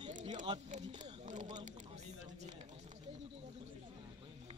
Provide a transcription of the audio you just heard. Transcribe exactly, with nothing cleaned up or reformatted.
यो अति।